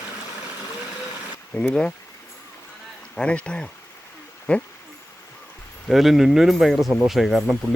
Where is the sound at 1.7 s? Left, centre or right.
Centre.